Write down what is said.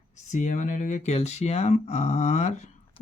CA মানে হলো গিয়ে ক্যালসিয়াম আর।